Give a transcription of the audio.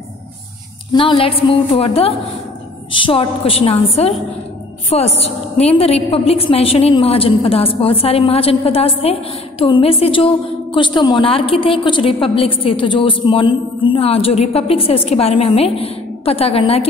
Now let's move toward the short question answer. First, name the republics mention in Mahajanapadas. बहुत सारे महाजनपदास थे, तो उनमें से जो कुछ तो मोनार्की थे, कुछ रिपब्लिक्स थे। तो जो रिपब्लिक्स है उसके बारे में हमें पता करना है कि।